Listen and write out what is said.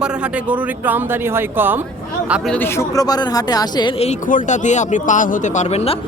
হাটে গরুর একটু আমদানি হয় কম। আপনি যদি শুক্রবারের হাটে আসেন এই খোলটা দিয়ে আপনি পার হতে পারবেন না।